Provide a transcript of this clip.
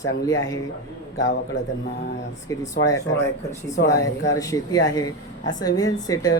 चांगली आहे. गावाकडं त्यांना किती 16 एकर? 16 एकर शेती आहे. 16 एकर शेती आहे. असं वेल सेटल.